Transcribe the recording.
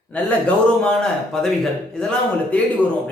நல்ல கௌரவமான பதவிகள் இதெல்லாம் உங்களை தேடி வரும்.